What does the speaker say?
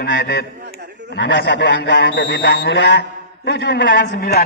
United menambah satu angka untuk Bintang Muda, 7 melawan 9.